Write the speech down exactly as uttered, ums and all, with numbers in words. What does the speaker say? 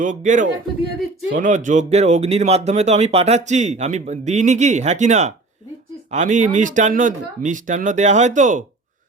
যজ্ঞের একটু দিয়ে দিচ্ছি। শোনো, যজ্ঞের অগ্নির মাধ্যমে তো আমি পাঠাচ্ছি, আমি দিইনি কি? হ্যাঁ কি না? দিচ্ছিস। আমি মিষ্টান্ন মিষ্টান্ন দেয়া হয় তো।